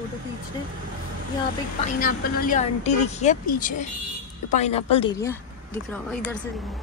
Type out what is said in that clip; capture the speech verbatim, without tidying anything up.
Photo खींचने। यहाँ पे एक पाइनएप्पल वाली आंटी दिखी है पीछे, पाइनएप्पल दे रही है, दिख रहा होगा इधर से दिख।